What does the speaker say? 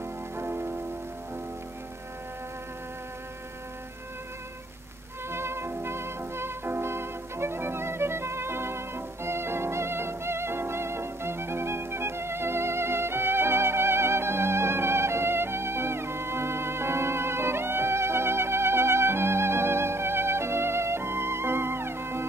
(no speech)